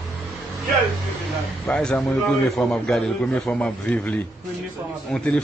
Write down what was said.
Bagay sa mwen premye fwa m ap gade l, premye fwa m ap viv li. On.